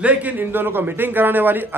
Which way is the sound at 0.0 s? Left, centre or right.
Right.